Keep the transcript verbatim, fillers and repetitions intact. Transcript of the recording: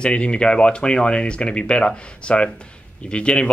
Anything to go by, twenty nineteen is gonna be better. So if you get involved.